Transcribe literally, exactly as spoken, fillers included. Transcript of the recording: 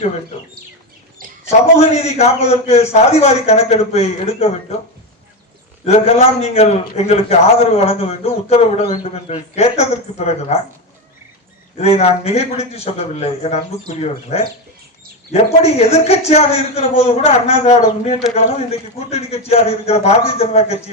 வேண்டும், சமூக நீதி காப்பதற்கு சாதிவாரி கணக்கெடுப்பை எடுக்க வேண்டும், இதற்கெல்லாம் நீங்கள் எங்களுக்கு ஆதரவு வழங்க வேண்டும், உத்தரவிட வேண்டும் என்று கேட்டதற்கு பிறகுதான், இதை நான் மிகைப்படுத்தி சொல்லவில்லை என் அன்புக்குரியவர்களே, எப்படி எதிர்க்கட்சியாக இருக்கிற போது கூட அண்ணா திராவிட முன்னேற்ற கழகம் இன்றைக்கு கூட்டணி கட்சியாக இருக்கிற பாரதிய ஜனதா கட்சி.